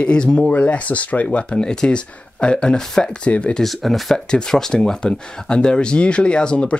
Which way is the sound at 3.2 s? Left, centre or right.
Left.